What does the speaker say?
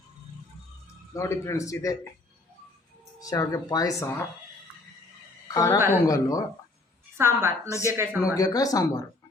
ನೋಡಿ ಫ್ರೆಂಡ್ಸ್, ಇದೆ ಶಾವಿಗೆ ಪಾಯಸ, ಖಾರ ಪೊಂಗಲ್ಲು, ಸಾಂಬಾರ್, ನುಗ್ಗೆಕಾಯಿ ಸಾಂಬಾರ್. ನುಗ್ಗೆಕಾಯಿ ಸಾಂಬಾರು.